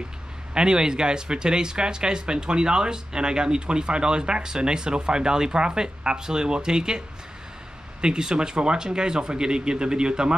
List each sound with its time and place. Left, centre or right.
0.6 s speech: right
8.0 s speech: centre